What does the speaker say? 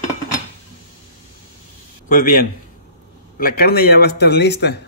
Pues bien, la carne ya va a estar lista.